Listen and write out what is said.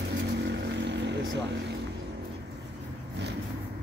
Olha só.